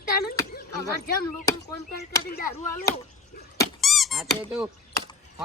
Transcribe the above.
અમાર જેમ લોકો કોમ કરી કરીને દારૂ આલો. હા, તે તો.